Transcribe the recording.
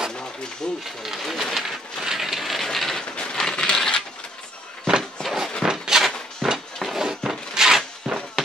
Knock your boots right there.